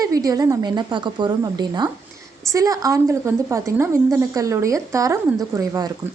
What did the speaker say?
இந்த வீடியோவில் நம்ம என்ன பார்க்க போகிறோம் அப்படின்னா, சில ஆண்களுக்கு வந்து பார்த்திங்கன்னா விந்தணுக்களுடைய தரம் வந்து குறைவாக இருக்கும்.